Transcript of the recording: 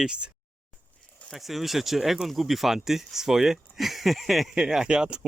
Miejsce. Tak sobie myślę, czy Egon gubi fanty swoje, a ja tu.